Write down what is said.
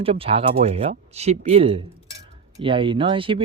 좀 작아 보여요. 11. 이 아이는 11.